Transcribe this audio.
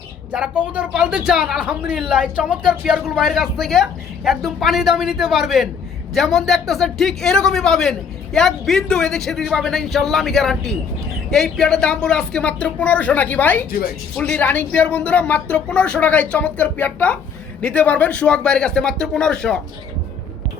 যারা কবুতর পালতে চান, আলহামদুলিল্লাহ এই চমৎকার পেয়ারগুলো বাইরের কাছ থেকে একদম পানির দামে নিতে পারবেন। যেমন দেখতেছেন ঠিক এরকমই পাবেন, এক বিন্দু এদিক সেদিক পাবেন না ইনশাল্লাহ, আমি গ্যারান্টি। এই পেয়ারটার দাম বলো আজকে মাত্র 1500 নাকি ভাই? জি ভাই। Fully running pair বন্ধুরা, মাত্র 1500 টাকায় চমৎকার পেয়ারটা নিতে পারবেন সোহাগ ভাইয়ের কাছে, মাত্র 1500।